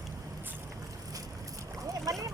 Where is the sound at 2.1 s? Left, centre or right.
Right.